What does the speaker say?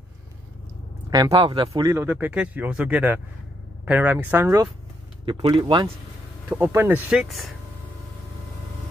And part of the fully loaded package, you also get a panoramic sunroof. You pull it once to open the sheets.